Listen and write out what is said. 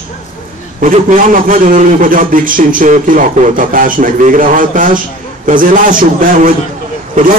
Mondjuk mi annak nagyon örülünk, hogy addig sincs kilakoltatás, meg végrehajtás, de azért lássuk be, hogy